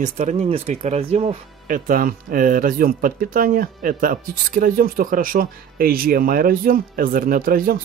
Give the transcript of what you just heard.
Стороне несколько разъемов. Это разъем под питание, это оптический разъем, что хорошо, HDMI разъем, Ethernet разъем.